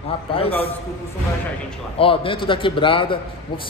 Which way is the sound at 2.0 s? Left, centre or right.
Centre.